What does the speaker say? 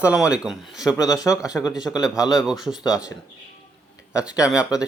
আসসালামু আলাইকুম সুপ্রিয় দর্শক, আশা করছি সকলে ভালো এবং সুস্থ আছেন। আজকে আমি আপনাদের